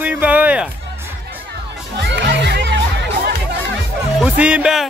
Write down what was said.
Kuimba oya. Usiimbe.